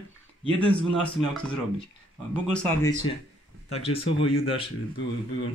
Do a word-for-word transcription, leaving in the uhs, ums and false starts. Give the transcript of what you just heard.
Jeden z dwunastu miał to zrobić. Błogosławię Cię. Także słowo Judasz było, było.